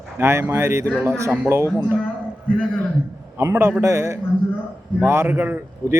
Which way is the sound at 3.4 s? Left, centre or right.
Right.